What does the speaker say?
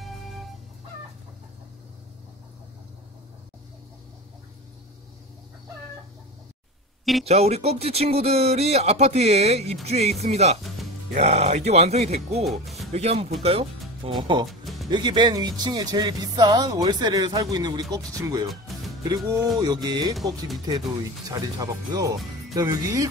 자, 우리 꺽지 친구들이 아파트에 입주해 있습니다. 야, 이게 완성이 됐고, 여기 한번 볼까요? 여기 맨 위층에 제일 비싼 월세를 살고 있는 우리 꺽지 친구예요. 그리고 여기 꺽지 밑에도 자리를 잡았고요. 그 다음에 여기